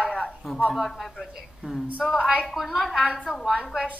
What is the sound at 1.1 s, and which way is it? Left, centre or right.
Speech, centre.